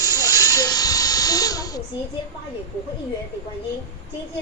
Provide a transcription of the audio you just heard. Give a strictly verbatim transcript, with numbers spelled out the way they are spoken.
行动党主席兼巴眼国会议员李冠英今天。